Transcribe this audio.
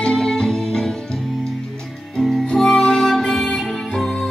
Hòa bình.